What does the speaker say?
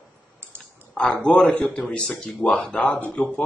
Agora que eu tenho isso aqui guardado, eu posso